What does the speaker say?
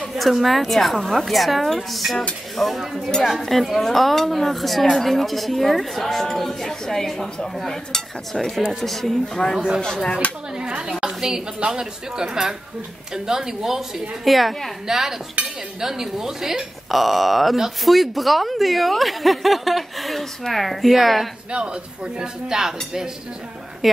Tomaten gehaktsaus. En allemaal gezonde dingetjes hier. Ik zei, je komt ze allemaal beter. Ik ga het zo even laten zien. Maar een doorslaan. Ik spring ik wat langere stukken, maar en dan die wall sit. Ja. Na dat springen en dan die wall sit. Oh, dan voel je het branden, joh. Heel zwaar. Ja. Dat is wel voor het resultaat het beste, zeg maar.